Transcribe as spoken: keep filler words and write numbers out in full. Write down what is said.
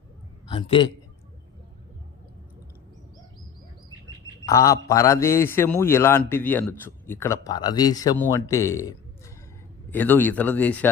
అంతే. ఆ పరదేశము ఎలాంటిది అనొచ్చు. ఇక్కడ పరదేశము అంటే ఏదో ఇతర దేశాలు.